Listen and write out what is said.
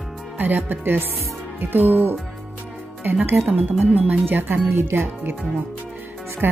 Ada pedas. Itu enak ya teman-teman, memanjakan lidah gitu loh.